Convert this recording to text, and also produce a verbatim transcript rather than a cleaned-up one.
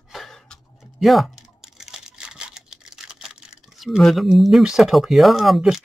Yeah. New setup here. I'm just